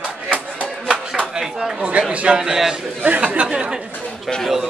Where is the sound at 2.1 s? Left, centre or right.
Right.